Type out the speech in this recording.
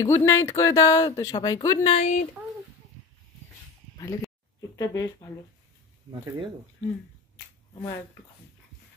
Good night করে দাও তো সবাই, গুড নাইট। ভালো, স্যুপটা বেশ ভালো। মাকে দিয়ে দেবো? হুম, আমার একটু খাবো।